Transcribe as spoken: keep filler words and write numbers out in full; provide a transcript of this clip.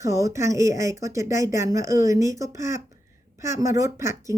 เขาทาง เอ ไอ ก็จะได้ดันว่าเออ นี่ก็ภาพภาพมารดผักจ